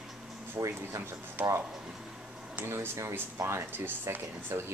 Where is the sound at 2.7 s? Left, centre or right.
Right.